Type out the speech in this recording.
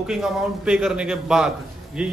Booking amount पे करने के बाद ये।